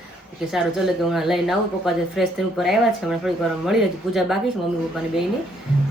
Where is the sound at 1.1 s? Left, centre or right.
Centre.